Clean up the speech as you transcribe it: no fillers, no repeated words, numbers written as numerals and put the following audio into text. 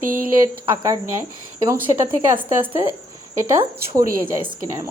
তিলের আকার নেয় এবং সেটা থেকে আস্তে আস্তে এটা ছড়িয়ে যায় স্কিনের।